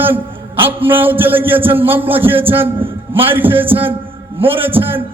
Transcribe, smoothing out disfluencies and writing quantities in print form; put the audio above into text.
আপনারাও জেলে গিয়েছেন, মামলা খেয়েছেন, মাইর খেয়েছেন, মরেছেন।